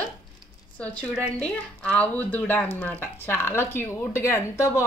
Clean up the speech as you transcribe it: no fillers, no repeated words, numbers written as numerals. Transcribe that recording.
So చూడండి, ఆవు దూడ అన్నమాట. చాలా క్యూట్గా ఎంత బాగుంది.